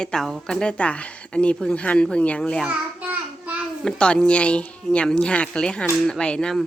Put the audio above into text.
เตากันเด้อจ้ะอันนี้เพิ่งหั่นเพิ่งหยังแล้ว มันตอนใหญ่ยำยากก็เลยหั่นไว้นำ